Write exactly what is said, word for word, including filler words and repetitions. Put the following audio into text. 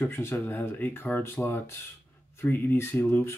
Description says it has eight card slots, three E D C loops.